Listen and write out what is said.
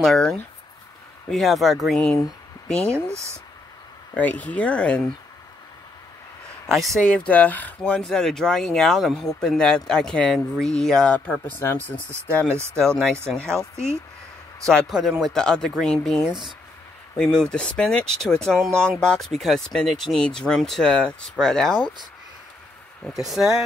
Learn. We have our green beans right here, and I saved the ones that are drying out. I'm hoping that I can repurpose them since the stem is still nice and healthy. So I put them with the other green beans. We moved the spinach to its own long box because spinach needs room to spread out. Like I said,